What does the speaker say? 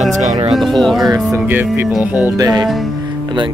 Sun's gone around the whole earth and gave people a whole day, and then